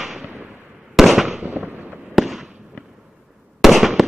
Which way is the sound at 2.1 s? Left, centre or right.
Centre.